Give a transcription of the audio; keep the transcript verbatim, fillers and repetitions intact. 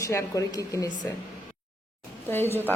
Share করে কি কি নিছে। তো এই জুতা।